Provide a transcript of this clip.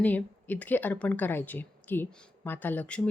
इतके अर्पण करायचे की माता लक्ष्मी.